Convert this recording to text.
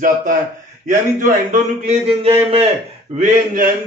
जाता है। यानी जो एंडोन्यूक्लिएज एंजाइम है वे एंजाइम।